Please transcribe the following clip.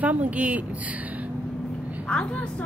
I'm gonna get. I got.